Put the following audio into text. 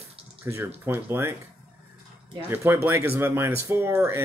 Because you're point blank. Yeah. Your point blank is about -4,